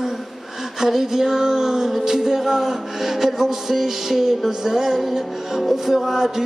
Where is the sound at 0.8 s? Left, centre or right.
Centre.